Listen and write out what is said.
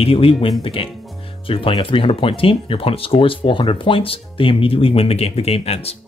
Immediately win the game. So you're playing a 300-point team, your opponent scores 400 points, they immediately win the game, the game ends.